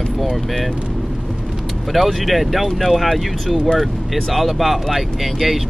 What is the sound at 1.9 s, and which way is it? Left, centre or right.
Speech, centre.